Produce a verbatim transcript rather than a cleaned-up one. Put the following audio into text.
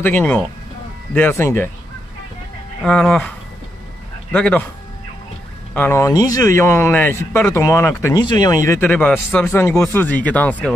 的にも出やすいんで。あの、だけど、あの、にじゅうよんね、引っ張ると思わなくて、にじゅうよん入れてれば久々にご数字いけたんですけど。